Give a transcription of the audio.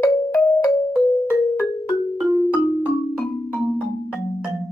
(no speech)